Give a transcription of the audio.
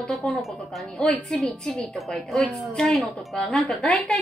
男の子とかに、おい、チビチビとか言って、おい、ちっちゃいのとか、なんか大体。